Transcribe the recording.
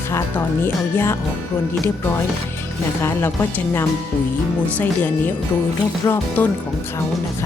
คะตอนนี้เอาหญ้าออกพรวนดินเรียบร้อยนะคะ เราก็จะนำปุ๋ยมูลไส้เดือนนี้โรยรอบๆต้นของเขานะคะ